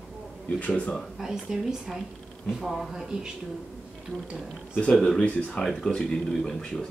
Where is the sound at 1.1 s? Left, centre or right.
Centre.